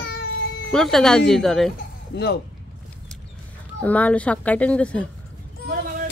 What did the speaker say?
কুলোটা দাঁড় দিয়ে ধরে। মা হলো শাক কাইটে নিতেছে।